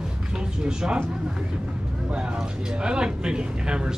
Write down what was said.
Tools for the shop? Well, yeah. I like making hammers.